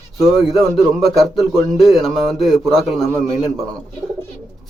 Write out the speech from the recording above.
So இதை வந்து ரொம்ப கருத்தில் கொண்டு நம்ம வந்து புறாக்கள் நம்ம மெயின்டைன் பண்ணணும்.